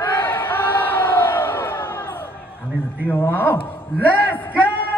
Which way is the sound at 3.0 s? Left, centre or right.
Left.